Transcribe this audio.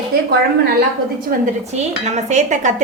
குழம்பு நல்லா கொதிச்சு வந்துடுச்சு. நம்ம சேர்த்த